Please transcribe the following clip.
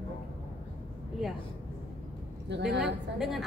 Iya. Dengan